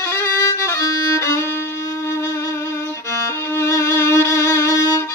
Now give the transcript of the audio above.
(no speech)